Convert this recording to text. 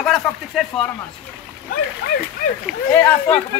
Agora a foca tem que ser fora, macho. Ei, a foca.